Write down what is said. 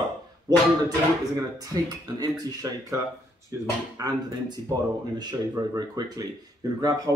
What I'm going to do is I'm going to take an empty shaker, excuse me, and an empty bottle. I'm going to show you very, very quickly. You're going to grab hold